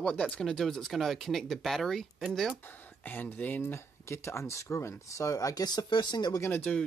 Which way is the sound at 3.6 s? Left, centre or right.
Left.